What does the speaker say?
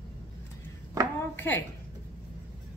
Okay.